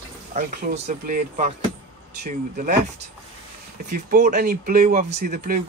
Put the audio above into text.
And close the blade back to the left. If you've bought any blue, obviously the blue